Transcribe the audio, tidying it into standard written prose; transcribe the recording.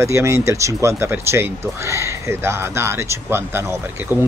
Praticamente il 50% da dare, 50% no, perché comunque.